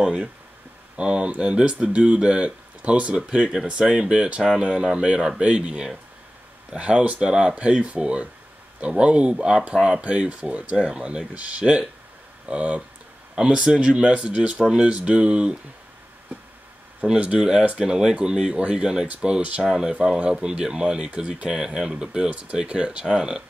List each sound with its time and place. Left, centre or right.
0.0 s speech: centre
13.4 s speech: centre
17.0 s speech: right